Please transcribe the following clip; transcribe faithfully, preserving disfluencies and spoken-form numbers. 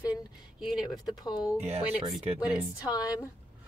Unit with the pool. when it's Yeah, it's really good when it's time.